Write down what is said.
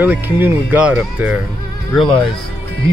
Really commune with God up there and realize He